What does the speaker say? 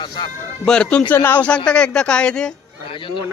बरं, तुमचं नाव सांगता का एकदा, काय आहे ते?